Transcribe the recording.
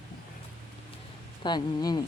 Tañini.